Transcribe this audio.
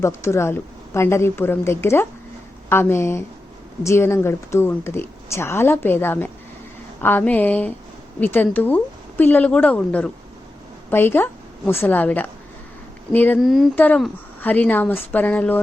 భక్తురాలు. పండరీపురం దగ్గర ఆమె జీవనం గడుపుతూ ఉంటుంది. చాలా పేద ఆమె. ఆమె వితంతువు, పిల్లలు కూడా ఉండరు, పైగా ముసలావిడ. నిరంతరం హరినామస్మరణలో.